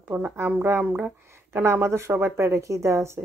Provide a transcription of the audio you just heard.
না, আমরা আমরা, কারণ আমাদের সবার পেটে খিদা আছে।